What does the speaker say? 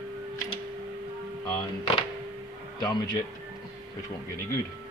and damage it, which won't be any good.